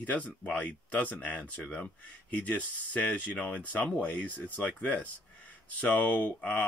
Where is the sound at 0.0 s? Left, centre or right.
Left.